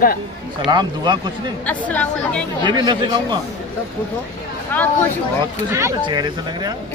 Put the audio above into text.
सलाम दुआ कुछ नहीं? अस्सलाम वालेकुम। ये भी मैं सिखाऊंगा। सब खुश हो? हाँ खुश हूँ। बहुत खुश है, तो चेहरे से लग रहा है।